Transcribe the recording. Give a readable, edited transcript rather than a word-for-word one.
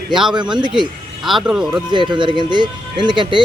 50 మందికి ఆర్డర్లు రద్దు చేయడం జరిగింది. ఎందుకంటే